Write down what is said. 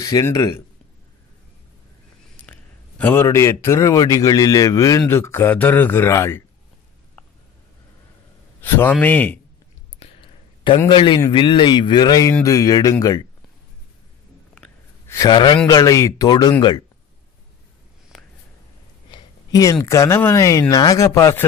சென்று அவருடைய திருவடிகளிலே விழுந்து கதறுகிறாள். சுவாமி, தங்களின் வில்லை விரைந்து எடுங்கள், சரங்களை தொடுங்கள். என் கணவனை நாகபாச